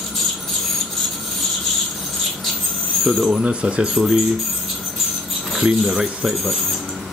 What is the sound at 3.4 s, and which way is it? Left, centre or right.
Speech, right.